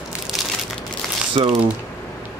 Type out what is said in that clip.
So.